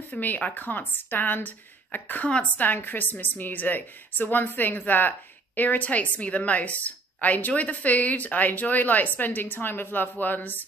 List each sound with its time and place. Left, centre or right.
0.2 s a woman's voice: left
2.6 s a woman's voice: left